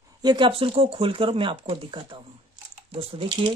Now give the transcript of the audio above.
ये कैप्सूल को खोलकर मैं आपको दिखाता हूँ। दोस्तों देखिए।